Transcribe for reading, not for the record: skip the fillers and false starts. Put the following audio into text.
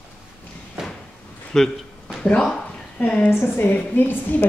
Slut. Bra. Ska se, Nils Tiberg.